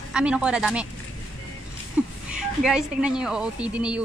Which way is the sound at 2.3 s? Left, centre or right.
Centre.